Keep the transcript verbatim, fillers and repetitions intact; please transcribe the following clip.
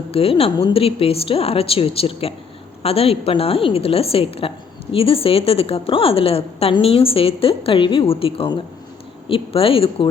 நான் முந்திரி பேஸ்ட்டு அரைச்சி வச்சுருக்கேன். அதை இப்போ நான் இதில் சேர்க்குறேன். இது சேர்த்ததுக்கப்புறம் அதில் தண்ணியும் சேர்த்து கழுவி ஊற்றிக்கோங்க. இப்போ இது கூட.